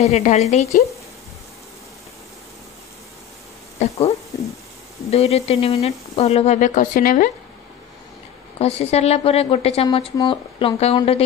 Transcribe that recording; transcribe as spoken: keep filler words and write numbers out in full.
ଢାଳି ଦେଇଛି। ତାକୁ ଦୁଇରୁ ତିନି ମିନିଟ୍ ଭଲ ଭାବେ କଷି ନେବେ। କଷି ସାରିଲା ପରେ ଗୋଟେ ଚାମଚ ମୁଁ ଲଙ୍କାଗୁଣ୍ଡ ଦେଇ।